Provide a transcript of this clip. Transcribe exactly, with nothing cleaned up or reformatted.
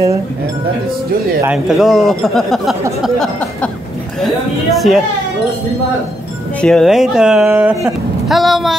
And that is Juliet. Time to go. See you, see you later. Hello, mga.